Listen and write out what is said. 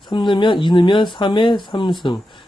3 넣으면 2 넣으면 3의 3승.